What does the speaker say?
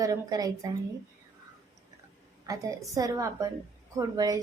गरम करायचं आहे. आता सर्व आपण खोडबळे.